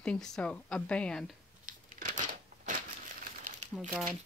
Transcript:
Think so. A band. Oh my god.